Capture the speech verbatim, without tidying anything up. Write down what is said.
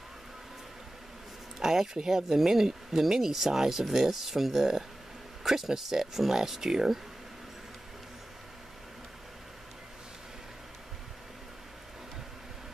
I actually have the mini, the mini size of this from the Christmas set from last year.